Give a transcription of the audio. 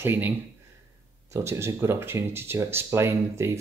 Cleaning. Thought it was a good opportunity to explain the